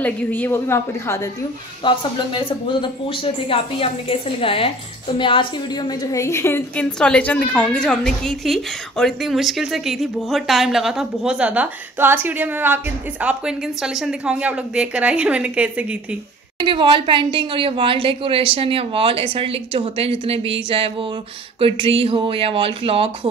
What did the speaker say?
लगी हुई है, वो भी मैं आपको दिखा देती हूँ। तो आप सब लोग मेरे से बहुत ज़्यादा पूछ रहे थे कि आप ही आपने कैसे लगाया है, तो मैं आज की वीडियो में जो है ये इसकी इंस्टॉलेशन दिखाऊंगी जो हमने की थी और इतनी मुश्किल से की थी, बहुत टाइम लगा था, बहुत ज़्यादा। तो आज की वीडियो में मैं आपको इनकी इंस्टॉलेशन दिखाऊंगी, आप लोग देख कर आइए मैंने कैसे की थी। भी वॉल पेंटिंग और या वॉल डेकोरेशन या वॉल एसर्लिक जो होते हैं जितने भी, चाहे वो कोई ट्री हो या वॉल क्लॉक हो।